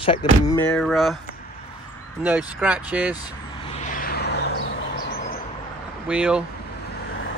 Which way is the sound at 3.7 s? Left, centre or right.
Left.